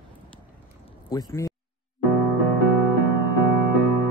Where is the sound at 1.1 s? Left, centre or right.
Centre.